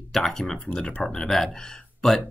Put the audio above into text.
document from the Department of Ed. But